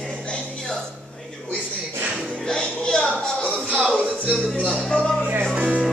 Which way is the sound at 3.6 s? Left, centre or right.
Right.